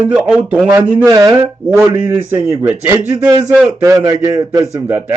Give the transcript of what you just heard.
어우, 동안이네. 5월 1일생이고요. 제주도에서 태어나게 됐습니다.